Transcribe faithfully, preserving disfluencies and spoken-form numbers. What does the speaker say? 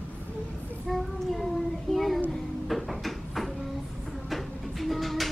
Sing us a song, you're the piano man. Sing us a song. It's not.